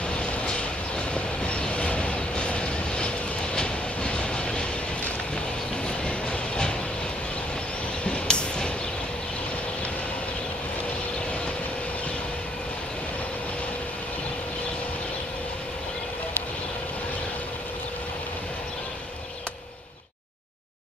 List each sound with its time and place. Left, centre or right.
0.1 s vehicle: left
3.5 s train: left
6.0 s train: left
8.0 s vehicle: left